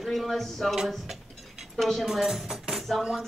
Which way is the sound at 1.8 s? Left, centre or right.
Centre.